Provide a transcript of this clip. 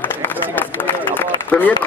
Bei mir.